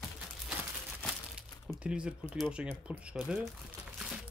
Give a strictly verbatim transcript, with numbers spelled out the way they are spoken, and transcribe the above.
Xuddi televizor pultiga o'xshagan pult chiqadi.